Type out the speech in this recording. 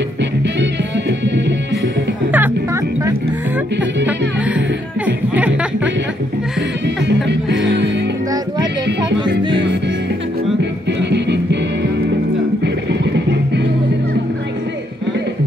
But what the fuck is this?